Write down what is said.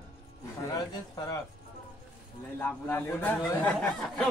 फराळ तेच फराळ. लय लांबून आले हो ना.